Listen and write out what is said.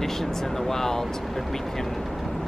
Conditions in the world that we can.